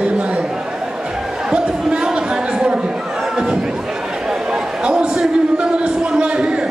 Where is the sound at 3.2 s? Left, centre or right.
Centre.